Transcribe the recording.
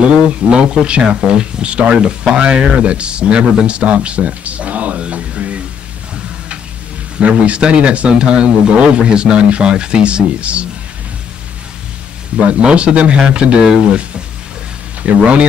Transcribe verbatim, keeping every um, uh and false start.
Little local chapel and started a fire that's never been stopped since. Hallelujah. Whenever we study that sometime, we'll go over his ninety-five Theses. But most of them have to do with erroneous